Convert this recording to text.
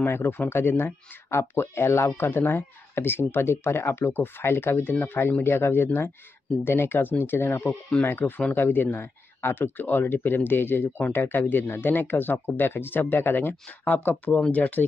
Microphone का देना है, आपको अलाउ कर देना है। अब स्क्रीन पर देख पा रहे हैं आप लोग को फाइल का भी देना, फाइल मीडिया का भी देना है। देने के बाद नीचे देना आपको माइक्रोफोन का भी देना है। आप लोग ऑलरेडी पहले हम दे कॉन्टैक्ट का भी दे देना। देने के बाद आपको बैक, जैसे आप बैक आ जाएंगे आपका प्रॉब्लम जैसे।